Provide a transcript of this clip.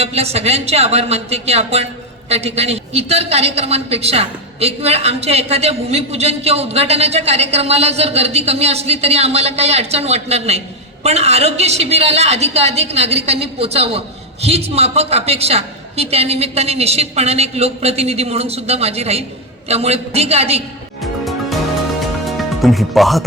आपल्या सगळ्यांचे आभार मानते की आपण त्या ठिकाणी इतर कार्यक्रमांपेक्षा एक वेळ आमच्या एखाद्या भूमिपूजन किंवा उद्घाटनाच्या कार्यक्रमाला जर गर्दी कमी असली तरी आम्हाला काही अडचण वाटणार नाही, पण आरोग्य शिबिराला अधिकाधिक नागरिकांनी पोचावं हीच माफक अपेक्षा ही त्यानिमित्ताने निश्चितपणाने एक लोकप्रतिनिधी म्हणून सुद्धा माझी राहील. त्यामुळे अधिकाधिक तुम्ही पाहत.